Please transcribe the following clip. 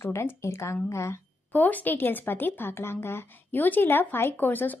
Students இருக்காங்க. Course details பற்றி பார்க்கலாங்க. யூஜியில் 5 கோர்சஸ்.